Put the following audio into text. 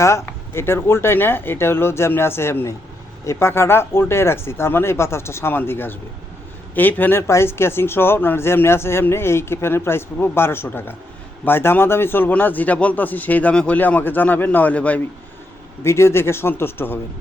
এটার উল্টাই না, এটা হলো যেমনি আছে এমনি। এই পাখাটা উল্টাই রাখছি, তার মানে এই বাতাসটা সামান দিকে আসবে। এই ফ্যানের প্রাইস ক্যাসিং সহ, মানে যেমনি আছে এমনি, এই ফ্যানের প্রাইস পড়বো 1200 টাকা। ভাই দামাদামি চলবো না, যেটা বলতাছি সেই দামে হলে আমাকে জানাবেন, না হলে ভাই ভিডিও দেখে সন্তুষ্ট হবেন।